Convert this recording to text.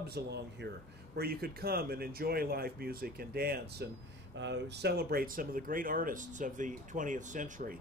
Along here where you could come and enjoy live music and dance and celebrate some of the great artists of the 20th century.